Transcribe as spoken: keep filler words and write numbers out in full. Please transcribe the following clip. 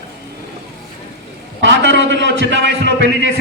పాత రోజుల్లో చిన్న వయసులో పెళ్లి చేసి.